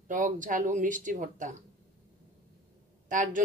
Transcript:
টক ঝাল ও মিষ্টি ভর্তা। তার জন্য।